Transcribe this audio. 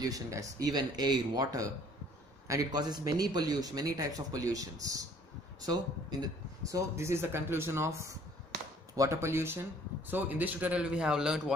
Pollution, guys, even air, water, and it causes many pollution, many types of pollutions. So this is the conclusion of water pollution. So in this tutorial we have learned what